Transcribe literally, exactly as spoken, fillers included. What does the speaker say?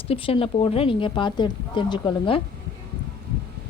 டிஸ்கிரிப்ஷனில் போடுறேன், நீங்கள் பார்த்து தெரிஞ்சுக்கொள்ளுங்க.